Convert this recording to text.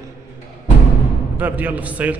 باب ديال الفصيل.